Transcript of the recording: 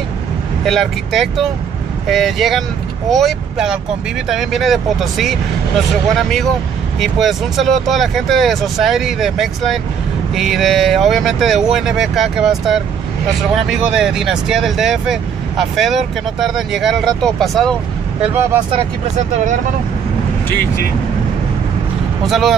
El arquitecto. Llegan hoy al convivio, también viene de Potosí, nuestro buen amigo. Y pues un saludo a toda la gente de Society, de Mexline y de obviamente de UNBK, que va a estar nuestro buen amigo de Dinastía del DF, a Fedor, que no tarda en llegar al rato pasado. Él va a estar aquí presente, ¿verdad, hermano? Sí, sí. Un saludo.